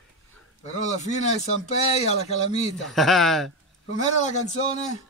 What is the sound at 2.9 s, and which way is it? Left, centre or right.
Speech, centre.